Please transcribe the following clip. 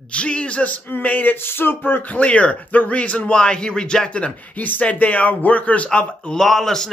Jesus made it super clear the reason why he rejected them. He said they are workers of lawlessness.